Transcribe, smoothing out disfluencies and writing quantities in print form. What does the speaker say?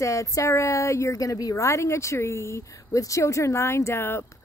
Said, Sarah, you're going to be riding a tree with children lined up.